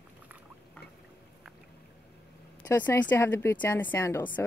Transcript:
So it's nice to have the boots and the sandals, so